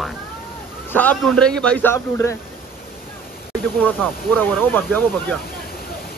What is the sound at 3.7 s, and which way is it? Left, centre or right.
Speech, centre.